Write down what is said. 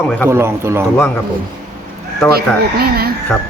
ไว้ครับ ตัวรองตัวรอง ตัวรองครับผม แต่ว่า 76นี่นะ ครับ